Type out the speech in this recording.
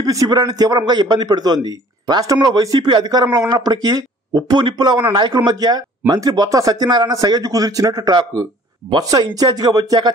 శిబిరాన్ని తీవ్రంగా ఇబ్బంది పెడుతోంది. రాష్ట్రంలో వైసీపీ అధికారంలో ఉన్నప్పటికీ ఉప్పు నిప్పులా ఉన్న నాయకుల మధ్య మంత్రి బొత్స సత్యనారాయణ సయోధ్య కుదిర్చినట్టు టాక్. బొత్స ఇన్ఛార్జిగా వచ్చాక